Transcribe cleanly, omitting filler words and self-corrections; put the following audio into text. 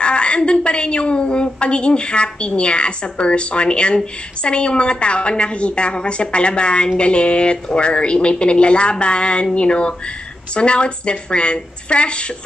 Andun pa rin yung pagiging happy niya as a person. And sanay yung mga tao ang nakikita ko kasi palaban, galit, or may pinaglalaban. So now it's different. Fresh.